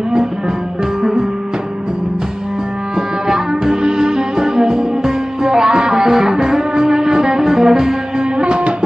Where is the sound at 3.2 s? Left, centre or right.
Centre.